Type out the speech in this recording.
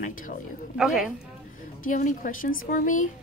I tell you. Okay. Do you have any questions for me?